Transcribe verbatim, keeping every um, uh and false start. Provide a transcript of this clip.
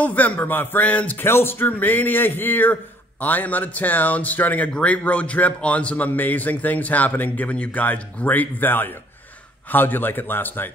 November, my friends. Kelster Mania here. I am out of town, starting a great road trip on some amazing things happening, giving you guys great value. How'd you like it last night?